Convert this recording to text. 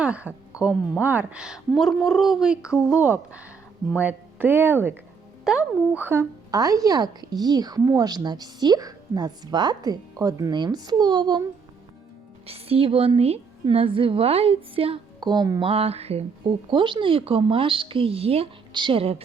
Комар, мурмуровий клоп, метелик та муха. А як їх можна всіх назвати одним словом? Всі вони називаються комахи. У кожної комашки є черевце.